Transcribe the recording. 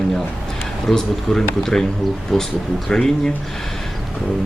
Розвитку ринку тренінгових послуг в Україні.